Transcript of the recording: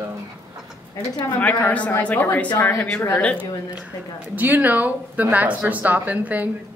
Every time I'm My car sounds like a race car. Have you ever heard it? Do in this pickup? Do you know the Max Verstappen thing?